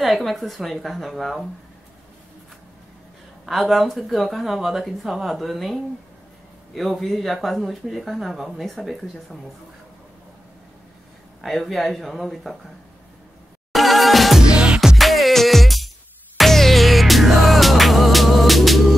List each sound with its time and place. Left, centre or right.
0.0 s speech: centre
3.4 s speech: centre
11.4 s speech: centre
13.7 s music: centre
14.5 s music: right
15.0 s music: centre